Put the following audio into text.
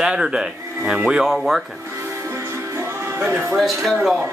Saturday, and we are working. Putting a fresh coat on.